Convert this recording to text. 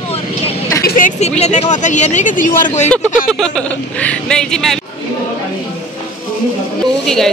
इसे एक सिप लेने का मतलब ये नहीं कि you are going to have your own. नहीं जी, मैं ओके गाइस।